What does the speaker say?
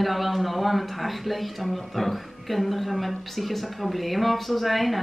Dat wel nauw aan het hart ligt, omdat ook kinderen met psychische problemen of zo zijn.